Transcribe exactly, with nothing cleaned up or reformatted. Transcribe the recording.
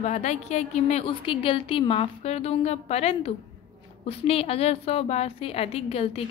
वादा किया कि मैं उसकी गलती माफ़ कर दूंगा, परंतु उसने अगर सौ बार से अधिक गलती।